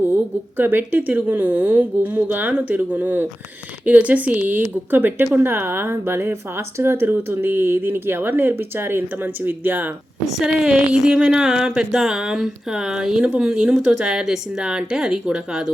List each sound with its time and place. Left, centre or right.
0.5 s speech: right
10.3 s speech: centre